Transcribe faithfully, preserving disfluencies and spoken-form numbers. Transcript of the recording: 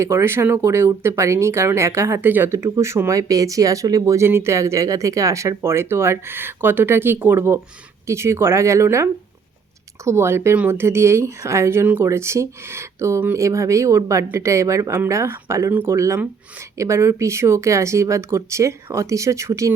ডেকোরেশনও করে উঠতে পারিনি, কারণ একা হাতে যতটুকু সময় পেয়েছি, আসলে বোঝেনি তো এক জায়গা থেকে আসার পরে তো আর কতটা কি করব, কিছুই করা গেল না। খুব অল্পের মধ্যে দিয়েই আয়োজন করেছি। তো এভাবেই ওর বার্থডেটা এবার আমরা পালন করলাম। এবার ওর পিসু ওকে আশীর্বাদ করছে। অতিশয় ছুটি।